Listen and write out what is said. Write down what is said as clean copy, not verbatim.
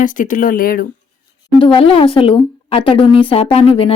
స్థితిలో లేడు. అందువల్ల అసలు అతడు నీ శాపాన్ని.